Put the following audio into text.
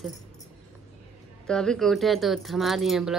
तो अभी को उठे तो थमा दिए।